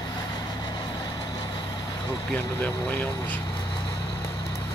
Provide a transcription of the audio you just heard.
Hooked into them limbs.